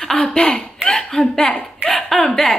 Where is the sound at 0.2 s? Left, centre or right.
Left.